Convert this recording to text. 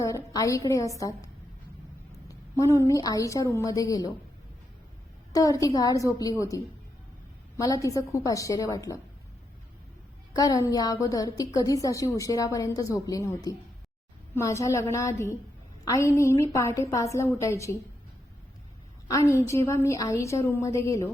आईकडे असतात, म्हणून मी आईच्या रूममध्ये गेलो तर ती गाढ झोपली होती. मला तिचं खूप आश्चर्य वाटलं, कारण या अगोदर ती कधीच अशी उशिरापर्यंत झोपली नव्हती. माझ्या लग्नाआधी आई नेहमी पहाटे 5ला उठायची आणि जेव्हा मी आईच्या रूममध्ये गेलो.